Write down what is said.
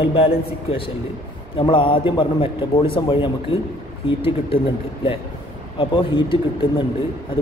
Balance ഇക്വേഷനിൽ നമ്മൾ ആദ്യം പറഞ്ഞ മെറ്റബോളിസം വഴി നമുക്ക് ഹീറ്റ് കിട്ടുന്നുണ്ട് അല്ലേ? അപ്പോൾ ഹീറ്റ് കിട്ടുന്നുണ്ട്. അത്.